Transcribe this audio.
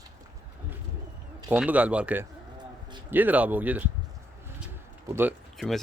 Kondu galiba arkaya. Gelir abi, o gelir. Burada kümes.